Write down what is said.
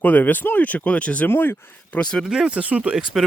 Коли весною, чи коли чи зимою, просвердлив, це суто експеримент.